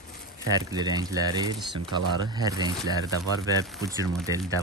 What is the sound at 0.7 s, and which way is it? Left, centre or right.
Speech, centre.